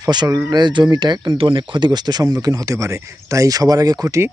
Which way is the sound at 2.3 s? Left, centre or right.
Right.